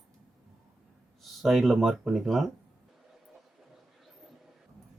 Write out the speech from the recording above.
சைடில் மார்க் பண்ணிக்கலாம்.